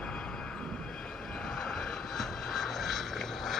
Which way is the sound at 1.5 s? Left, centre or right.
Centre.